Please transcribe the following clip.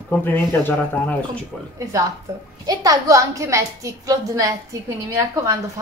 Complimenti a Giarratana e alle sue cipolle. Esatto. E taggo anche Matty, Claude Matty, quindi mi raccomando,